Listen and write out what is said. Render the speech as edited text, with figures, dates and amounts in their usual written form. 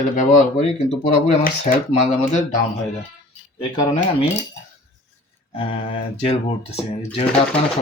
ব্যবহার করি, কিন্তু পুরোপুরি আমার সেলফ মাঝে মাঝে ডাউন হয়ে যায়। এই কারণে আমি জেল ভরতেছি। জেলটা আপনারা।